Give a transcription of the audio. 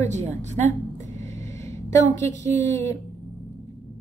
Por diante, né? Então, o que que